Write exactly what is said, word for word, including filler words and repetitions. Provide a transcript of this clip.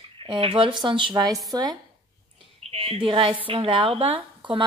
וולפסון שבע עשרה, דירה עשרים וארבע, קומה.